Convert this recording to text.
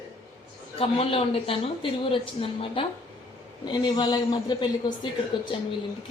ఖమ్మంలో ఉండే తను తిరువూరు వచ్చిందనమాట. నేను ఇవాళ మధ్య పెళ్ళికి వస్తే ఇక్కడికి వచ్చాను వీళ్ళింటికి.